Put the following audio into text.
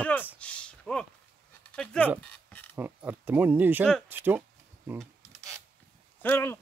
Ar tmun nican teftu.